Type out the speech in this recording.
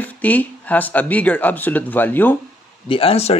50 has a bigger absolute value. The answer